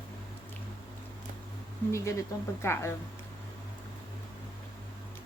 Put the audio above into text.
Hindi ganitong pagkain.